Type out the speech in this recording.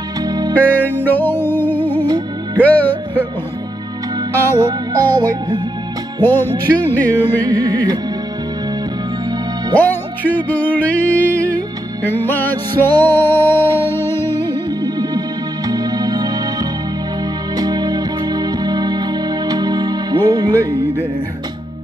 And no, girl, I will always want you near me. Won't you believe in my song? Oh, lady.